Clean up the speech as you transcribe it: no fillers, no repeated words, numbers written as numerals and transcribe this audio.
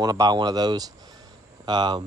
Want to buy one of those.